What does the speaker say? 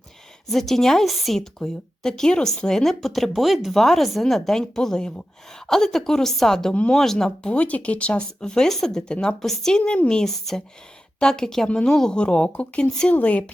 Затіняю сіткою. Такі рослини потребують 2 рази на день поливу, але таку розсаду можна в будь-який час висадити на постійне місце, так як я минулого року в кінці липня.